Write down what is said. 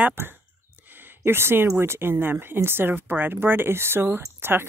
Your sandwich in them instead of bread. Bread is so toxic.